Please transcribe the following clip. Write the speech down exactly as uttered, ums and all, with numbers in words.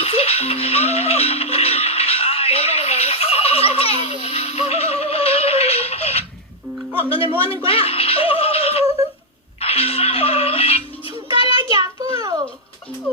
어, 너네 뭐 하는 거야? 손가락이 아파요.